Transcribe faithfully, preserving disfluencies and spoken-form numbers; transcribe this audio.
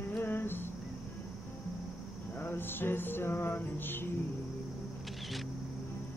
Now it's just on the cheek.